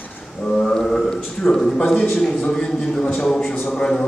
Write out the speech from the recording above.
Четвертое. Не позднее, чем за 2 недели до начала общего собрания.